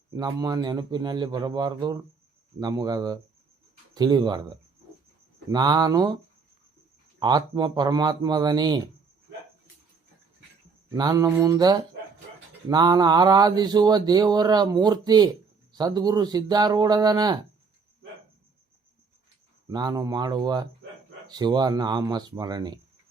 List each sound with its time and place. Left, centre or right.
0.1 s speech: centre
7.2 s speech: centre
10.9 s speech: centre
19.6 s speech: centre